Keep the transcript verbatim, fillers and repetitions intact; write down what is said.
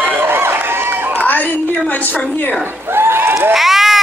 I didn't hear much from here.